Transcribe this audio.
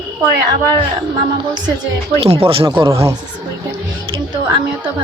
পরে আবার মামা বলছে যে তুমি পড়াশোনা করো, হ্যাঁ। SSC পরীক্ষা, কিন্তু আমিও তো।